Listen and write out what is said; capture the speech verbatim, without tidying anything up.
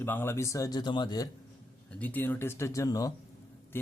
বাংলা বিষয়ের যে তোমাদের দ্বিতীয় ইউনিট টেস্টের জন্য।